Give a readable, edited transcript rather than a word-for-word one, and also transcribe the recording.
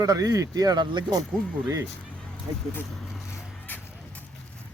বেটা রে, টিয়াটার লাগে অন খুঁজবো রে।